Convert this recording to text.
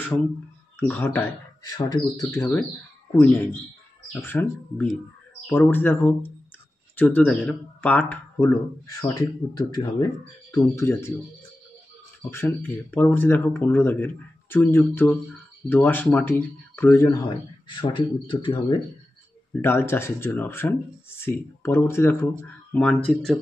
উপশম ঘটায়, সঠিক উত্তরটি হবে quinine, option B. পরবর্তী দেখো 14 দাগের পাট হলো, সঠিক উত্তরটি হবে তন্তু জাতীয়, অপশান এ। পরবর্তী দেখো 15 দাগের চুনযুক্ত দোআঁশ মাটির প্রয়োজন হয়, সঠিক উত্তরটি হবে ডাল চাষের জন্য, অপশান সি। পরবর্তী দেখো মানচিত্রে।